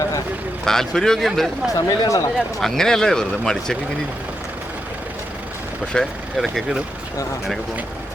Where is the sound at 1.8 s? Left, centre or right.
Left.